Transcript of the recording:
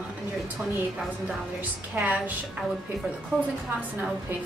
$128,000 cash. I would pay for the closing costs and I would pay